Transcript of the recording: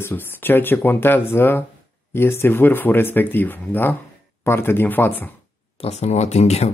Sus. Ceea ce contează este vârful respectiv, da? Partea din față. Ca să nu ating eu.